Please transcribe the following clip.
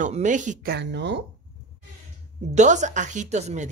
Mexicano, 2 ajitos medianos.